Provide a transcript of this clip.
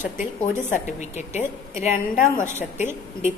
വർഷത്തിൽ ഒരു സർട്ടിഫിക്കറ്റ്, രണ്ടാം വർഷത്തിൽ.